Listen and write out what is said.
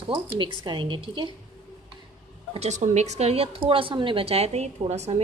इसको मिक्स करेंगे, ठीक है। अच्छा, इसको मिक्स कर दिया, थोड़ा सा हमने बचाया था, ये थोड़ा सा।